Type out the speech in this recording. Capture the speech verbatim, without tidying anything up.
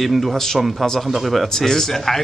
Eben, du hast schon ein paar Sachen darüber erzählt.